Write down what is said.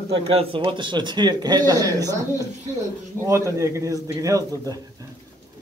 Оказывается, вот еще дверка. Я даже не Нет, они все, это же не Вот они, гнезда, да.